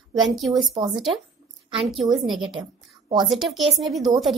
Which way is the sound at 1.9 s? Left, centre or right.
Centre.